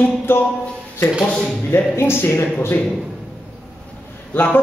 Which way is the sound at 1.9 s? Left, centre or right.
Left.